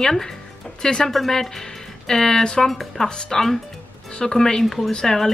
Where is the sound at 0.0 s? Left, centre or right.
Centre.